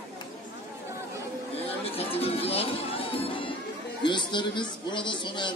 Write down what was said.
Değerli katılımcılar, gösterimiz burada sona erdi.